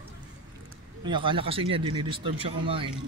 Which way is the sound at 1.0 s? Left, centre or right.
Centre.